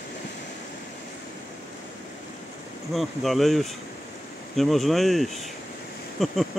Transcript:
No, dalej już nie można iść.